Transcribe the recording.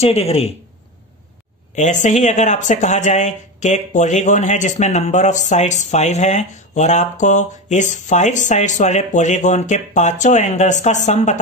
Degree. ऐसे ही अगर आपसे कहा जाए कि एक पॉलीगॉन है जिसमें number of sides 5 है और आपको इस 5 साइड्स वाले पॉलीगॉन के पांचों एंगल्स का सम।